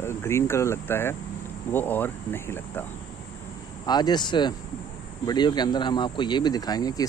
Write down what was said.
Green colour लगता है वो और नहीं लगता। आज इस वीडियो के अंदर हम आपको ये भी दिखाएंगे कि।